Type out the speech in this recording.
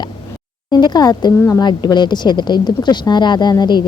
ഇതിന്റെ കളർ തീമും നമ്മൾ അടിപൊളിയായിട്ട് ചെയ്തിട്ട് ഇതിപ്പോൾ കൃഷ്ണ രാധ എന്ന രീതിയിൽ.